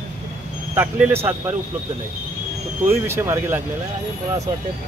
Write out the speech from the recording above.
टाकलेले सातबारे उपलब्ध नाही, तर तोही विषय मार्गी लागलेला आहे. आणि मला असं वाटतं.